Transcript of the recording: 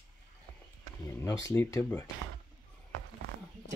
Yeah, no sleep till Brooklyn.